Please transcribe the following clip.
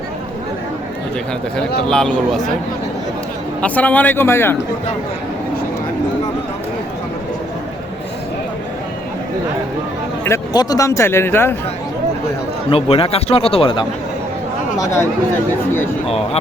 এই যে এখানে দেখেন একটা লাল গরু আছে। আসসালামু আলাইকুম ভাইজান। এটা কত দাম চাইলেন? এটা 90 না? কাস্টমার কত বলে দাম? ও।